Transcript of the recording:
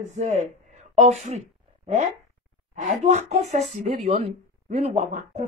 Zẹ offering, eh? A do a confess vberriọ ni, vbene uwa wa